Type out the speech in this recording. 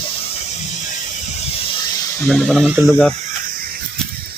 Maganda pa naman itong lugar.